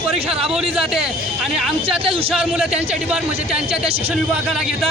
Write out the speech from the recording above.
परीक्षा राबवली जाते आणि आमच्यातलेच हुशार मुलं त्यांच्या डिपार्टमेंट, म्हणजे त्यांच्या त्या शिक्षण विभागाला घेतात.